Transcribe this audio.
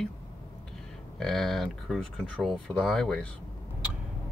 And cruise control for the highways.